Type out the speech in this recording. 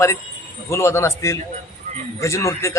ढोलवादन असतील, भजन नृत्य.